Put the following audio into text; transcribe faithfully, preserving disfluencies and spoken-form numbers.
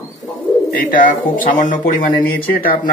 এইটা খুব সামান্য পরিমাণে নিয়েছি, এটা আপনার।